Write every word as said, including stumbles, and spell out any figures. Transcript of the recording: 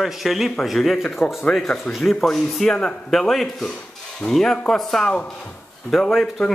Kas čia lipa, žiūrėkit, koks vaikas užlipo į sieną be laiptų. Nieko sau, be laiptų.